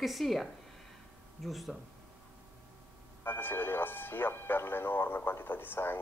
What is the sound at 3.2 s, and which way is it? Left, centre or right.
Speech, left.